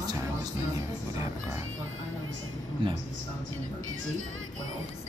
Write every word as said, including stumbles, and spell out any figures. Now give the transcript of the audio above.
Time was linear would have a graph? No.